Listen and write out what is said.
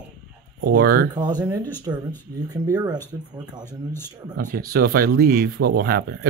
Or if you're causing a disturbance, you can be arrested for causing a disturbance. Okay, so if I leave, what will happen?